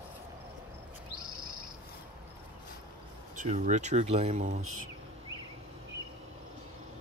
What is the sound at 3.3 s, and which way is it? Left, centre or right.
Speech, right.